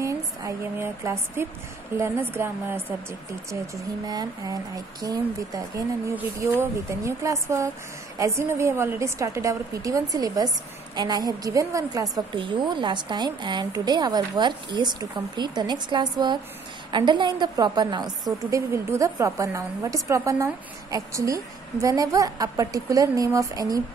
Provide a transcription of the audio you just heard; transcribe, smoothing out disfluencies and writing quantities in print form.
Friends, I am your class 5th Learners Grammar subject teacher Juhi ma'am, and I came with again a new video with a new classwork. As you know, we have already started our PT1 syllabus and I have given one classwork to you last time, and today our work is to complete the next classwork. Underline the proper nouns. So today we will do the proper noun. What is proper noun? Actually, whenever a particular name of any